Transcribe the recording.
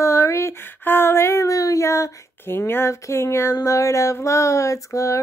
Glory, hallelujah. King of Kings and Lord of Lords, glory.